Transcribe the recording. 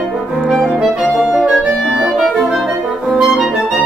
(no speech)